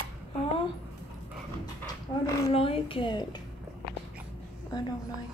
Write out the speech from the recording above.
Huh? I don't like it. I don't like.